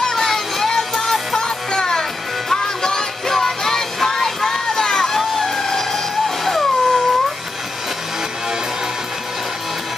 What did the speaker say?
Is a fucker. I'm going to avenge my brother.